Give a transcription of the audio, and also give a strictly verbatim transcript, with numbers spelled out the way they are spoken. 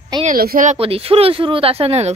ꯑꯩꯅ ꯂꯧꯁꯤꯜꯂꯛꯄꯗꯤ ꯁꯨꯔꯨ ꯁꯨꯔꯨ ꯇꯥꯁꯟꯅ.